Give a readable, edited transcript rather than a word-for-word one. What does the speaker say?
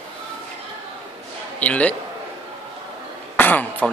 Inlet from